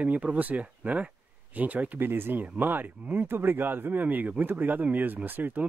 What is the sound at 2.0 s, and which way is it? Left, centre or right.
Speech, right.